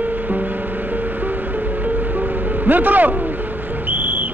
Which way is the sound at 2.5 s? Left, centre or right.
Right.